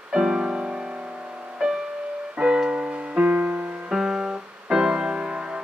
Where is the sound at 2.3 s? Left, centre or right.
Centre.